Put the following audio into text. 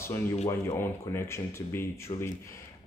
You want your own connection to be truly